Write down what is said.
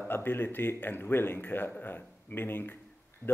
Ability and willing, meaning.